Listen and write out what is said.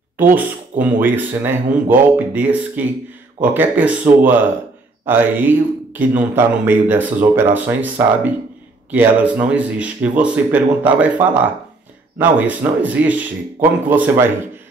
Tosco como esse, né? Um golpe desse que qualquer pessoa aí que não está no meio dessas operações sabe que elas não existem. Que você perguntar vai falar: não, isso não existe. Como que você vai